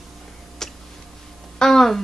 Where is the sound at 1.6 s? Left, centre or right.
Centre.